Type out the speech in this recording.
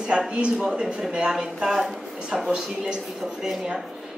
Ese atisbo de enfermedad mental, esa posible esquizofrenia.